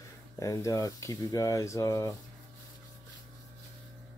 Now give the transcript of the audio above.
And keep you guys.